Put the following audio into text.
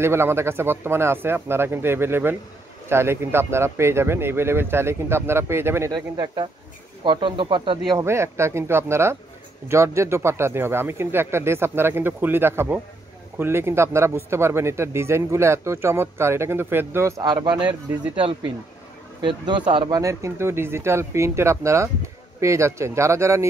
Available আমাদের কাছে বর্তমানে আছে, আপনারা কিন্তু অ্যাভেলেবেল চাইলে কিন্তু আপনারা পেয়ে যাবেন, অ্যাভেলেবেল চাইলে কিন্তু আপনারা পেয়ে যাবেন। এটা কিন্তু একটা কটন দোপাট্টা দিয়ে হবে, একটা কিন্তু আপনারা জর্জের দোপাট্টা দিয়ে হবে। আমি কিন্তু একটা ড্রেস আপনারা কিন্তু খুললে দেখাবো, খুললে কিন্তু আপনারা বুঝতে পারবেন এটা ডিজাইনগুলো এত চমৎকার। এটা কিন্তু ফেরদৌস আরবানের ডিজিটাল প্রিন্ট, ফেরদৌস আরবানের কিন্তু ডিজিটাল প্রিন্টের আপনারা পেয়ে যাচ্ছেন। যারা যারা।